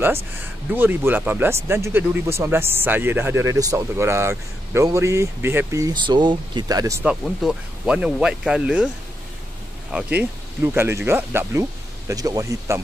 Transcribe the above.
2018 dan juga 2019 saya dah ada ready stock untuk korang. Don't worry, be happy. So kita ada stok untuk warna white color, okay, blue color juga, dark blue dan juga warna hitam.